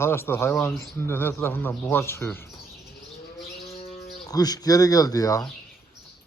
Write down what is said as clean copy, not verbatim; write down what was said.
Arkadaşlar hayvanın üstünden her tarafından buhar çıkıyor. Kış geri geldi ya.